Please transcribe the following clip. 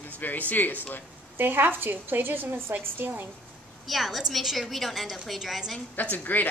Very seriously. They have to. Plagiarism is like stealing. Yeah, let's make sure we don't end up plagiarizing. That's a great